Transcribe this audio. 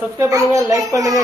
Subscribe பண்ணுங்க, like பண்ணுங்க.